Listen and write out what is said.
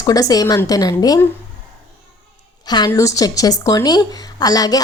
కూడా సేమ్ అంతేనండి. Hand loose check చేసుకొని అలాగే.